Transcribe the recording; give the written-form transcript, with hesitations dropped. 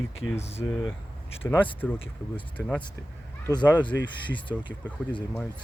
Тільки з 14 років, приблизно 13, то зараз вже і в 6 років приходять, займаються.